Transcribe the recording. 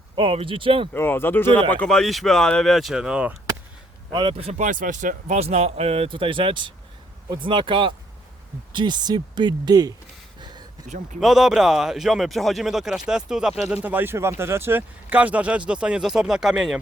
O, widzicie? O, za dużo Tyle. Napakowaliśmy, ale wiecie, no. Ale proszę Państwa, jeszcze ważna tutaj rzecz. Odznaka GCPD. Ziomki. No dobra, ziomy, przechodzimy do crash testu, zaprezentowaliśmy wam te rzeczy. Każda rzecz dostanie z osobna kamieniem.